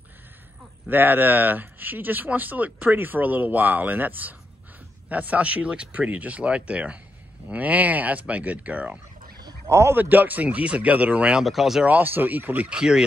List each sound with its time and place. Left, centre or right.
0.8 s speech: right
9.7 s speech: right
9.9 s speech: right
11.3 s speech: centre
11.9 s speech: right
12.6 s speech: centre